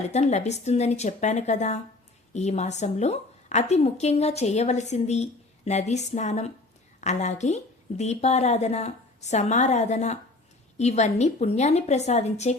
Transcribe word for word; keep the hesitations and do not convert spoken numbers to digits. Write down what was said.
ఫలితం లభిస్తుందని చెప్పాను కదా. ఈ మాసంలో అతి ముఖ్యంగా చేయవలసింది నదీ స్నానం, అలాగే దీపారాధన, సమారాధన. ఇవన్నీ పుణ్యాన్ని ప్రసాదించే.